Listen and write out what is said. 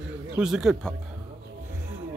Who's a good pup?